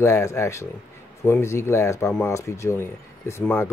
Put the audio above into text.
Glass, actually. Whimzee Glass by Miles P. Julian. This is my